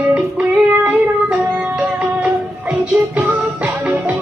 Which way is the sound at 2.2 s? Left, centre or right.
Right.